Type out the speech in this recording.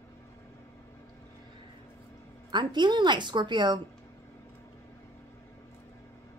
I'm feeling like, Scorpio,